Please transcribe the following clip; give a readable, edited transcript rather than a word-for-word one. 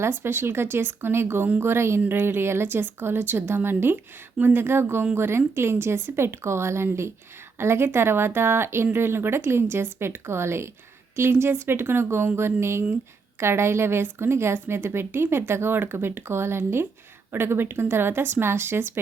స్పెషల్గా చేసుకునే గోంగూర ఎండ్రొయ్యలు ఎలా చేసుకోవాలో చూద్దామండి. ముందుగా గోంగూరని క్లీన్ చేసి పెట్టుకోవాలండి. అలాగే తర్వాత ఎండ్రొయ్యలను కూడా క్లీన్ చేసి పెట్టుకోవాలి. క్లీన్ చేసి పెట్టుకున్న గోంగూరని కడాయిలో వేసుకుని గ్యాస్ మీద పెట్టి మెత్తగా ఉడకబెట్టుకోవాలండి. ఉడకబెట్టుకున్న తర్వాత స్మాష్ చేసి.